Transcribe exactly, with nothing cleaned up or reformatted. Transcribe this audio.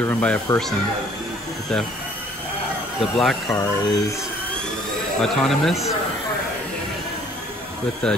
Driven by a person. But the, the black car is autonomous with the